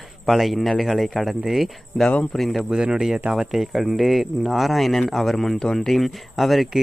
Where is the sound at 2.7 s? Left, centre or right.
Centre.